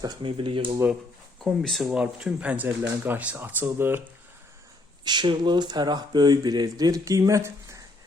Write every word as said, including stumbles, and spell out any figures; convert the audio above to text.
Mebeli yığılıb, kombisi var, bütün pəncərələrin qarşısı açıqdır. İşıqlı, fərah, böyük bir evdir. Qiymət.